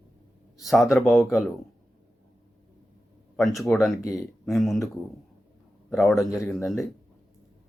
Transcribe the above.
సాదర భావుకాలు పంచుకోవడానికి మేము ముందుకు రావడం జరిగిందండి.